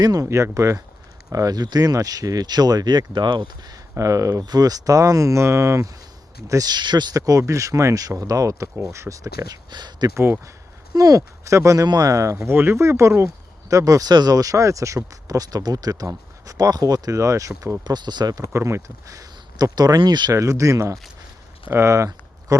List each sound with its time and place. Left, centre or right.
0.0 s speech: right
0.3 s speech: right
3.9 s speech: right
6.5 s speech: right
7.2 s speech: right
9.6 s speech: right
10.9 s speech: right
17.8 s speech: right
18.5 s speech: right
20.0 s speech: right
20.3 s speech: right